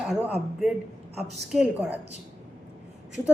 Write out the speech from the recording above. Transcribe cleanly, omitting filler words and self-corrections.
আরও upgrade, upscale করাচ্ছে। সুতরাং।